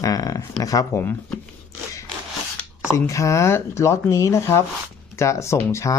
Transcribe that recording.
นะครับผม สินค้าล็อตนี้นะครับ จะส่งช้า